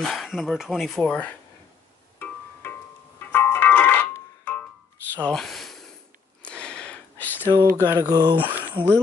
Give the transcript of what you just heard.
Number 24. So I still gotta go a little.